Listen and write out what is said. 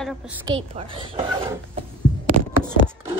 Set up a skate park.